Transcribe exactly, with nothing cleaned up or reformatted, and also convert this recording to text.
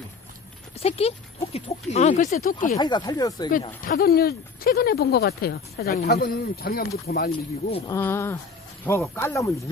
새끼? 토끼, 토끼. 아, 글쎄, 토끼. 다 사이가 살렸어요, 그 그냥. 닭은 요 최근에 본 것 같아요, 사장님. 닭은 작년부터 많이 먹이고, 아. 저 깔라면.